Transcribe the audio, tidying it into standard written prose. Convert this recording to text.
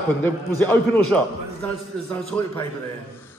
Was it open or shut? There's no toilet paper there.